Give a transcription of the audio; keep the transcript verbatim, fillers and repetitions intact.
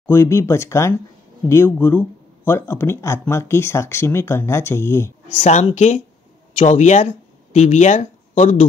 कोई भी पचकान देवगुरु और अपनी आत्मा की साक्षी में करना चाहिए। शाम के चौवियार, तिवियार और।